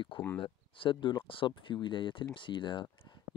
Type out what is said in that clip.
سد القصب في ولاية المسيلة.